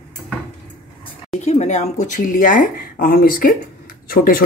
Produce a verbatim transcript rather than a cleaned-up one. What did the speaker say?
देखिए मैंने आम को छील लिया है और हम इसके छोटे छोटे।